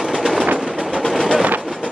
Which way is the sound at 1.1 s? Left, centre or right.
Centre.